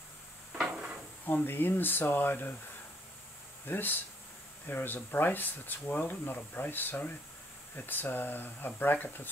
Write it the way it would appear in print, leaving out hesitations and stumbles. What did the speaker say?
On the inside of this there is a brace that's welded, not a brace, sorry, it's a bracket that's